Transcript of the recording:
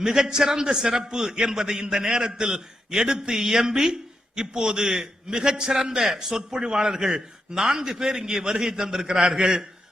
மிகச்சிறந்த சிறப்பு என்பதை இந்த நேரத்தில் எடுத்து இயம்பி, இப்போது மிகச்சிறந்த சொற்பொழிவாளர்கள் 4 பேர் இங்கே வருகை தந்திருக்கிறார்கள்.